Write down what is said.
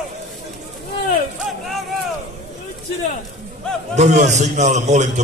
Dobivam signal, molim te.